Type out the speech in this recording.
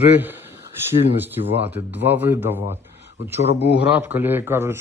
Три щільності вати, два вида ват. От вчора був град, колеги кажуть,